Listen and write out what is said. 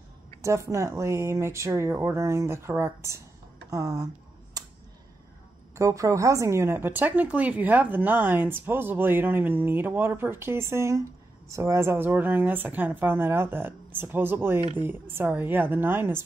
Definitely make sure you're ordering the correct GoPro housing unit. But technically, if you have the 9, supposedly you don't even need a waterproof casing. So as I was ordering this, I kind of found that out that supposedly the 9 is